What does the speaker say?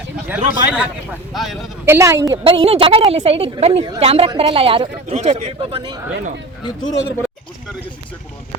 ಎಲ್ಲ ಹಿಂಗೆ ಬನ್ನಿ, ಇನ್ನೂ ಜಾಗ ಇದೆ ಅಲ್ಲಿ ಸೈಡಿಗೆ ಬನ್ನಿ, ಕ್ಯಾಮ್ರಾಕ್ ಬರಲ್ಲ ಯಾರು. ದುಷ್ಟರಿಗೆ ಶಿಕ್ಷೆ ಕೊಡುವಂತ.